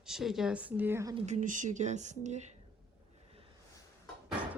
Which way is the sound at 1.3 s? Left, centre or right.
Right.